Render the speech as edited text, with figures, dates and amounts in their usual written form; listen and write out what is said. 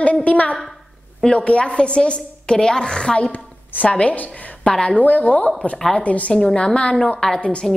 Dentimac lo que haces es crear hype, ¿sabes? Para luego, pues ahora te enseño una mano, ahora te enseño